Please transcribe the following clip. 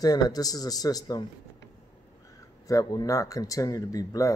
That this is a system that will not continue to be blessed.